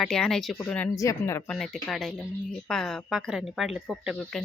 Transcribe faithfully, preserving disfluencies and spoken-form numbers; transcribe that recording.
काठी आणायची कुठून आणि झेपणार पण नाही ते काढायला. मग हे पा पाखरांनी पाडलं पोपटा बिपट्याने.